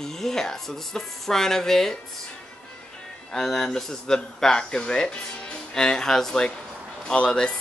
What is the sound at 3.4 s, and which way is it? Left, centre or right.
Speech, centre.